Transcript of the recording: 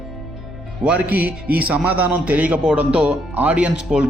వారికి ఈ సమాధానం తెలియకపోవడంతో ఆడియన్స్ పోల్.